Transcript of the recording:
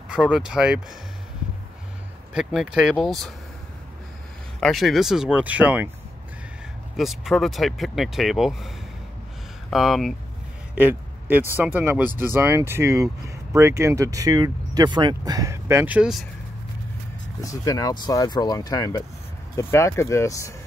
Prototype picnic tables. Actually, this is worth showing. This prototype picnic table, it's something that was designed to break into two different benches. This has been outside for a long time, but the back of this